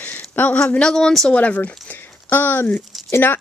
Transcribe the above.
I don't have another one, so whatever. And